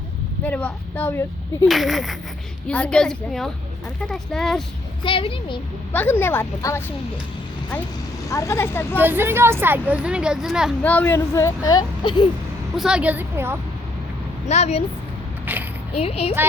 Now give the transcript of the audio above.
Merhaba. Ne yapıyorsun? Yüzü gözükmüyor. Arkadaşlar. Sevebilir miyim? Bakın ne var burada. Ama şimdi değil. Ay, arkadaşlar bu Gözünü göster, gözünü gözünü. Ne yapıyorsunuz? Bu sefer gözükmüyor. Ne yapıyorsunuz?